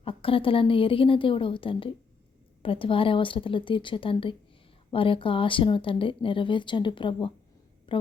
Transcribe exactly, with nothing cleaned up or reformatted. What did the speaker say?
అక్రతలన్నీ ఎరిగిన దేవుడవు తండ్రి. ప్రతి వారి అవసరతలు తీర్చే తండ్రి, వారి యొక్క ఆశను తండ్రి నెరవేర్చండి ప్రభు.